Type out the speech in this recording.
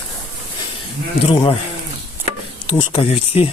Друга тушка вівці.